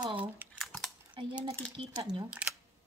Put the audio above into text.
Ayan, nakikita nyo?